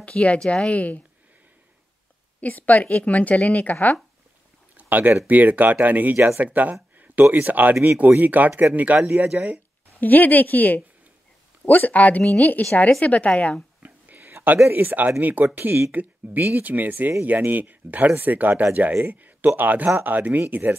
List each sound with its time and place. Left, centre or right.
0.0 s speech: left
2.4 s speech: left
4.7 s a sound: right
5.2 s speech: right
6.1 s speech: right
6.4 s speech: right
9.9 s speech: left
13.8 s a sound: right
14.7 s speech: right